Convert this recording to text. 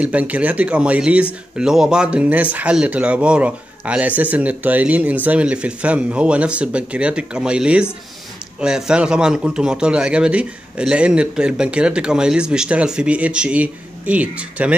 ال pancreatic amylase اللي هو بعض الناس حلت العبارة على أساس ان ال ptyalin enzyme اللي في الفم هو نفس ال pancreatic amylase، فأنا طبعا كنت معترض على الإجابة دي لأن ال pancreatic amylase بيشتغل في pH إيه؟ 8، تمام.